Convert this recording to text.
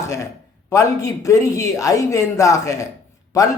பல்கி பெருகி ஐவேந்தாக.